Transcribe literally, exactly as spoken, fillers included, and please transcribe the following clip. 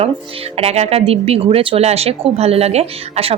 আর একা একা দিব্যি ঘুরে চলে আসে, খুব ভালো লাগে। আর সব।